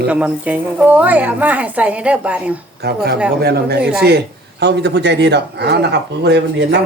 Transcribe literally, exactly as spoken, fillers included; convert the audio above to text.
ก็มั่นใจ โอ้ยเอามาให้ใส่ให้เด้อบาดนี้ ครับครับบ่แม่นดอกแม่ FC เฮามีแต่ผู้ใจดีดอกเอานะครับผู้ใดมันเห็นนำ